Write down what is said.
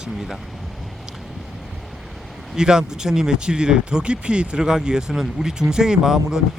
것입니다. 이러한 부처님의 진리를 더 깊이 들어가기 위해서는 우리 중생의 마음으로는.